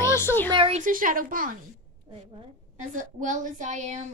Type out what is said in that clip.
Also married to Shadow Bonnie. Wait, what? As well as I am.